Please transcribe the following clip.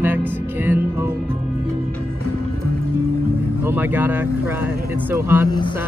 Mexican home. Oh my God, I cried, it's so hot inside.